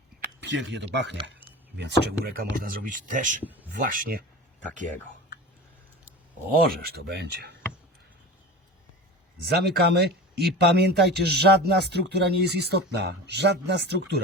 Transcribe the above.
Pięknie to pachnie, więc czebureka można zrobić też właśnie takiego. Orzesz to będzie. Zamykamy i pamiętajcie, żadna struktura nie jest istotna. Żadna struktura.